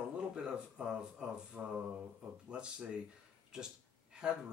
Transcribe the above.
A little bit of let's see, just headroom.